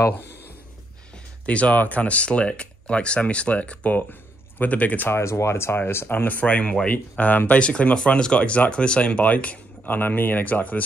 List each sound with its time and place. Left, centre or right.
1.4 s speech: left
5.1 s speech: left
6.1 s speech: left
6.9 s speech: left
7.5 s speech: left